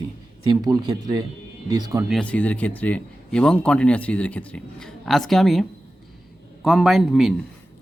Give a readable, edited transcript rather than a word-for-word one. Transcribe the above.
Simple ক্ষেত্রে, discontinuous সিরিজের ক্ষেত্রে এবং কন্টিনিউয়াস সিরিজের ক্ষেত্রে। আজকে আমি কম্বাইন্ড মিন।